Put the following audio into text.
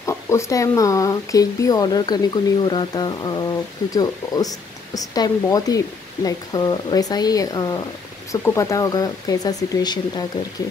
उस time cake भी order करने को नहीं हो रहा था, क्योंकि उस टाइम बहुत ही लाइक वैसा ही, सबको पता होगा कैसा सिचुएशन था करके।